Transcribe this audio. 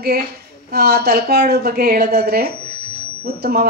ತಲಕಾಡು ಬಗ್ಗೆ ಹೇಳೋದಾದರೆ ಉತ್ತಮ.